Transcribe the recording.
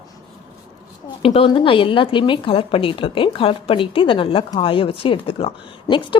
இப்போ வந்து நான் எல்லாத்துலேயுமே கலர் பண்ணிகிட்டு இருக்கேன். கலர் பண்ணிவிட்டு இதை நல்லா காய வச்சு எடுத்துக்கலாம். நெக்ஸ்ட்டு.